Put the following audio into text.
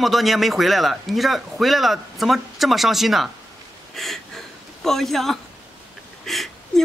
么多年没回来了，你这回来了怎么这么伤心呢？宝强，你。